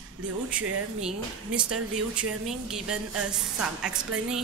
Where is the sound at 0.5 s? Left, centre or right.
Centre.